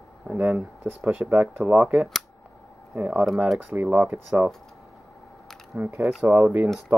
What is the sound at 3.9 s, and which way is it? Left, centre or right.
Speech, right.